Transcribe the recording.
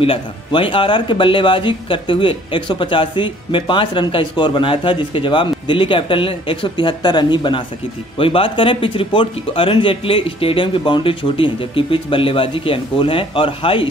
मिला था। वहीं आरआर के बल्लेबाजी करते हुए 185 में 5 रन का स्कोर बनाया था, जिसके जवाब में दिल्ली कैपिटल ने 173 रन ही बना सकी थी। वही बात करें पिच रिपोर्ट की, तो अरुण जेटली स्टेडियम की बाउंड्री छोटी है, जबकि पिच बल्लेबाजी के अनुकूल है और हाई।